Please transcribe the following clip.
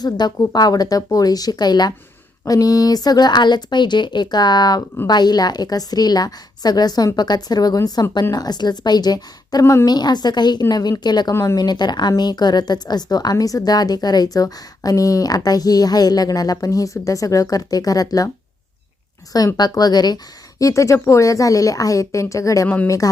सुद्धा खूप आवडतं पोळी शिकायला आणि सगळं आलंच पाहिजे एका बाईला, एका स्त्रीला सगळं स्वयंपाकात सर्व गुण संपन्न असलंच पाहिजे. तर मम्मी असं काही नवीन केलं का मम्मीने तर आम्ही करतच असतो. आम्हीसुद्धा आधी करायचो आणि आता ही आहे लग्नाला, पण ही सुद्धा सगळं करते घरातलं स्वयंपाक वगैरे. इथं ज्या पोळ्या झालेल्या आहेत त्यांच्या घड्या मम्मी.